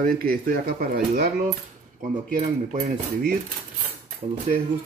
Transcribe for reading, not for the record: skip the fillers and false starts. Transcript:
Saben que estoy acá para ayudarlos. Cuando quieran me pueden escribir. Cuando ustedes gusten.